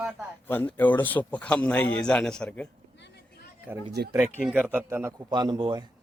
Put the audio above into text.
पण एवढं सोपं काम नाही आहे जाण्यासारखं, कारण की जे ट्रेकिंग करतात त्यांना खूप अनुभव आहे.